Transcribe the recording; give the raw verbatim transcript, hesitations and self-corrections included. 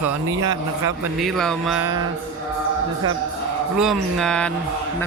ขออนุญาตนะครับ วันนี้เรามานะครับร่วมงานนะ